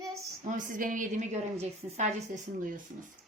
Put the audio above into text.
Ama siz benim yediğimi göremeyeceksiniz. Sadece sesimi duyuyorsunuz.